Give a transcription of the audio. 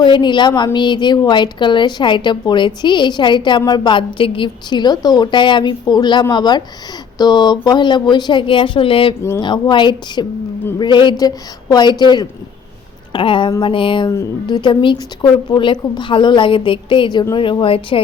হয়ে নিলাম। আমি এই যে হোয়াইট কালারের শাড়িটা পরেছি, এই শাড়িটা আমার বার্থডে গিফট ছিল, তো ওটাই আমি পরলাম আবার। তো পহেলা বৈশাখে আসলে হোয়াইট রেড হোয়াইটের মানে দুইটা মিক্সড করে পরলে খুব ভালো লাগে দেখতে, এই জন্য হোয়াইট শাড়ি।